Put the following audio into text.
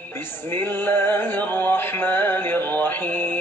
بسم الله الرحمن الرحيم.